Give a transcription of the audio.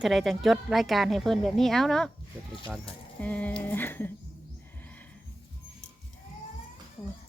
เท่าใดจั่งจดรายการให้เพิ่นแบบนี้เอาเนาะ จดรายการให้ เออ